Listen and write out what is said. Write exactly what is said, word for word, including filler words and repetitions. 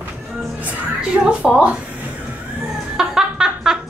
Did you almost fall?